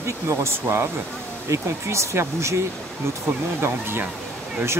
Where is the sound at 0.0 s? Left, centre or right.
Right.